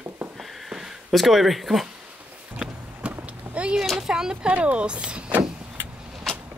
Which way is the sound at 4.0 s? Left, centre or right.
Centre.